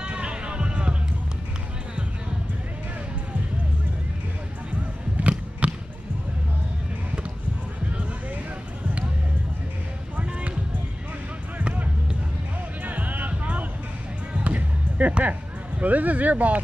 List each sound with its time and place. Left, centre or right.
0.0 s music: right
5.6 s basketball bounce: right
10.1 s music: right
12.8 s music: right
15.8 s speech: right